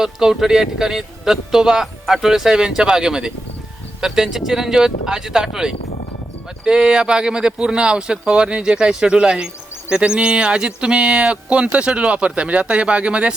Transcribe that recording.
कवठडी या ठिकाणी दत्तोबा आठवळे साहेब यांच्या बागेमध्ये. तर त्यांचे चिरंजीव आहेत अजित आठवळे. मग ते या बागेमध्ये पूर्ण औषध फवारणी जे काही शेड्यूल आहे ते त्यांनी, अजित, तुम्ही कोणतं शेड्यूल वापरताय? म्हणजे आता हे बागेमध्ये?